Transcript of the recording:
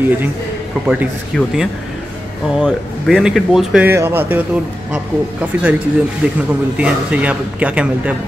Ageing properties इसकी होती हैं। और bear naked bowls पे आप आते हो तो आपको काफ़ी सारी चीज़ें देखने को मिलती हैं, जैसे यहाँ पर क्या क्या मिलता है।